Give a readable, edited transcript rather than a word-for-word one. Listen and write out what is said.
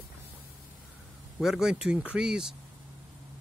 We are going to increase.